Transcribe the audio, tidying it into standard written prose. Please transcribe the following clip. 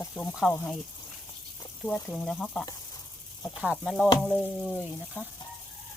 ผสมเข้าให้ ทั่วถึงแล้วเขาก็ เอาถาดมาลองเลยนะคะ